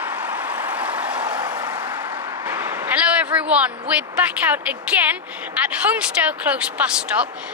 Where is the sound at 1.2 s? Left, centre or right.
Centre.